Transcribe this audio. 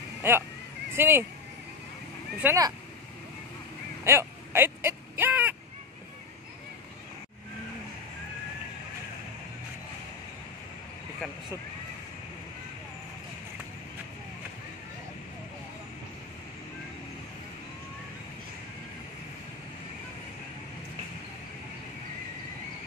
Ayo, sini. Bisa nggak? Ayo, ayo, ayo, ya. Ikan pesut.